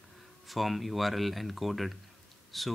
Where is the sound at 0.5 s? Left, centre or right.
Centre.